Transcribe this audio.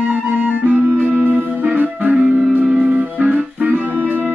(no speech)